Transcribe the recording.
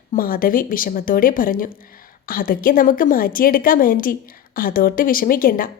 മാധവി വിഷമത്തോടെ പറഞ്ഞു. അതൊക്കെ നമുക്ക് മാറ്റിയെടുക്കാം ആൻറ്റി, അതോർത്ത് വിഷമിക്കണ്ട.